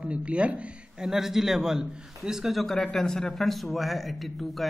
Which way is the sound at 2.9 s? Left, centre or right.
Centre.